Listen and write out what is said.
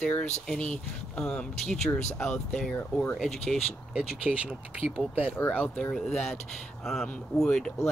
There's any teachers out there or educational people that are out there that would